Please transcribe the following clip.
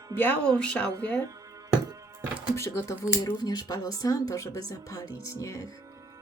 Białą szałwię. Przygotowuję również Palo Santo, żeby zapalić. Niech.